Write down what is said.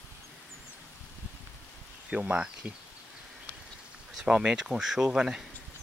Filmar aqui. Principalmente com chuva, né?